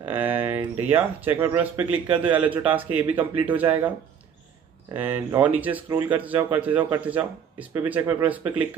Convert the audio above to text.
And या check my progress पे click कर दो, वाला जो टास्क है ये भी कंप्लीट हो जाएगा। एंड और नीचे स्क्रॉल करते जाओ करते जाओ करते जाओ, इस पर भी check my progress पे क्लिक।